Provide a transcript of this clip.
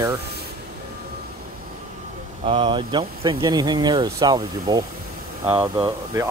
I don't think anything there is salvageable. The